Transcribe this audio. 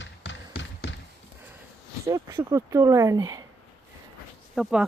Syksy kun tulee, niin jopa.